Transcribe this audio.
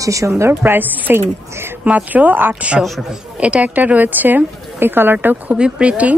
সুন্দর, price same মাত্র 800। এটা একটা রয়েছে, এই কালারটাও খুবই প্রিটি।